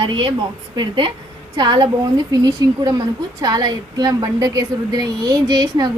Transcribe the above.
Box పెడితే చాలా బాగుంది. ఫినిషింగ్ కూడా మనకు చాలా ఎట్లా బండకేసి రుద్దిన ఏం చేసినా.